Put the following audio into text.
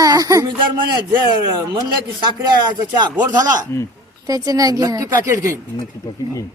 तुम्ही जर म्हणे जे म्हणले की साखऱ्याचा चहा गोड झाला, त्याचे नाही घेणार. नक्की पॅकेट घेईन. नक्की पॅकेट घेईन.